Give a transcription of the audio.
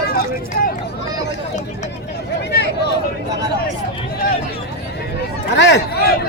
Pare!